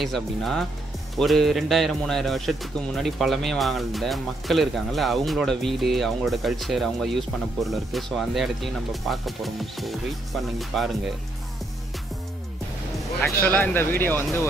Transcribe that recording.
அப்படின்னா ஒரு 2000-3000 வருஷத்துக்கு முன்னாடி பழமை வாழ்ந்த மக்கள் இருக்காங்கல்ல, அவங்களோட வீடு, அவங்களோட கல்ச்சர், அவங்க யூஸ் பண்ண பொருள் இருக்குது. ஸோ அந்த இடத்தையும் நம்ம பார்க்க போகிறோம். ஸோ வெயிட் பண்ணுங்க, பாருங்கள். ஆக்சுவலாக இந்த வீடியோ வந்து